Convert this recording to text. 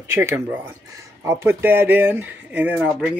Chicken broth. I'll put that in, and then I'll bring